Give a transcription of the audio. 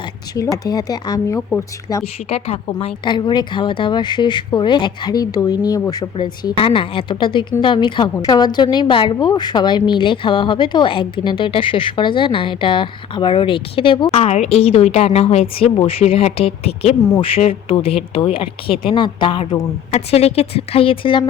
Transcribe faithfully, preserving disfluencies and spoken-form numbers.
ছিল, হাতে হাতে আমিও করছিলাম। পিসিটা ঠাকুমাই। তারপরে খাওয়া দাওয়া শেষ করে এক হাঁড়ি দই নিয়ে বসে পড়েছি। না না, এতটা দই কিন্তু আমি খাবো না, সবার জন্যই বাড়বো, সবাই মিলে খাওয়া হবে। তো একদিনে তো এটা শেষ করা যায় না, এটা আবারও রেখে দেবো। আর এই দইটা আনা হয়েছে বসিরহাটের থেকে, মোষের দুধের দই, আর খেতে না দারুণ। আর ছেলেকে খাইয়েছিলাম।